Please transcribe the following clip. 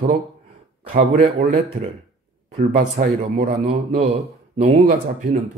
카브리올레트를 풀밭 사이로 몰아넣어 농어가 잡히는